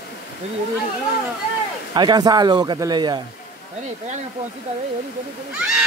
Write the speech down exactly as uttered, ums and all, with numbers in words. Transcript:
Vení, vení, vení. Alcanzalo, Cataleya. Vení, pegale un poncito ahí, vení, vení, vení.